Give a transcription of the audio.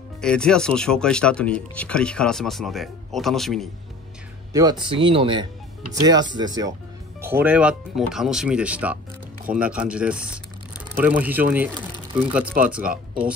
ゼアスを紹介した後にしっかり光らせますので、お楽しみに。では次のね、ゼアスですよ。これはもう楽しみでした。こんな感じです。これも非常に分割パーツが多